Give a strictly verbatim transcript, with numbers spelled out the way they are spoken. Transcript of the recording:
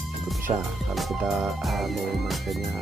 Juga bisa kalau kita uh, mau memakainya.